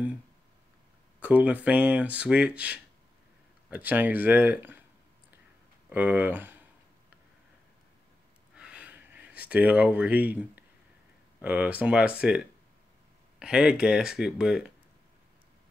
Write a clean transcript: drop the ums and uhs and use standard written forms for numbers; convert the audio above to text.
Cooling fan switch. I changed that. Still overheating. Somebody said head gasket, but